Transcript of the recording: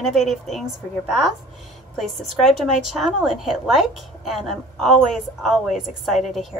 Innovative things for your bath. Please subscribe to my channel and hit like, and I'm always, always excited to hear.